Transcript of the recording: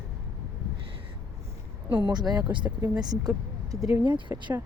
Ну, можна якось так рівнесенько підрівняти, хоча.